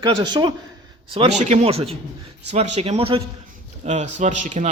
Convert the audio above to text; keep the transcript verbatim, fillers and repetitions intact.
Каже, що? Сварщики можуть. Сварщики можуть. Е, Сварщики.